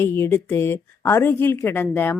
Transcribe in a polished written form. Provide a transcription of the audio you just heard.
எடுத்து அருகில் கிடந்த.